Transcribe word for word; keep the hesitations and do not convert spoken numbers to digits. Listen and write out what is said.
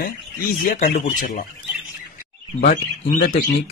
ஈஸியா கண்டுபிடிச்சிடலாம். பட் இந்த டெக்னிக்.